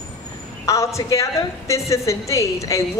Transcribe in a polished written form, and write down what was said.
Altogether, this is indeed a